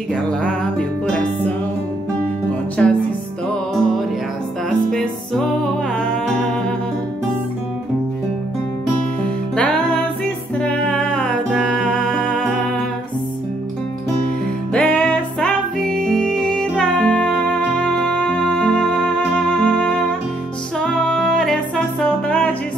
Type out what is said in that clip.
Diga lá, meu coração, conte as histórias das pessoas, das estradas, dessa vida. Chore essa saudade.